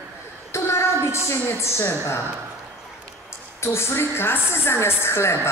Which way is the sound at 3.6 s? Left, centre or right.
Left.